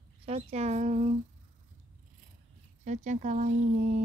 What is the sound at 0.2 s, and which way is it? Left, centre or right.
Speech, right.